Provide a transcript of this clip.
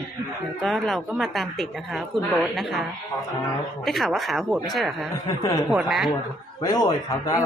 เดี๋ยวก็เราก็มาตามติดนะคะ คุณโบ๊ทนะคะ ได้ข่าวว่าขาโหดไม่ใช่เหรอคะ โหดไหม ไม่โหดครับน่า